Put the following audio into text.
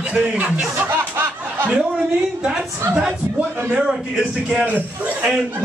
Things. You know what I mean? That's what America is to Canada. And